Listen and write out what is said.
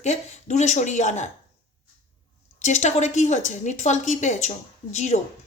দূরে সরিয়ে আনার চেষ্টা করে কি হয়েছে? নিটফল কি পেয়েছো? জিরো।